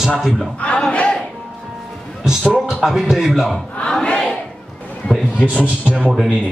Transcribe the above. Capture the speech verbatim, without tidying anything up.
እሳት ይብላው። ስትሮክ አብደ ይብላው። በኢየሱስ ደም ወደ እኔ።